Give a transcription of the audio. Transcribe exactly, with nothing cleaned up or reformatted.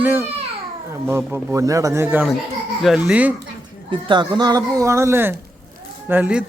പൊന്നടഞ്ഞേക്കാണ്. ലല്ലി, ഇത്താക്ക് നാളെ പോവാണല്ലേ ലല്ലി?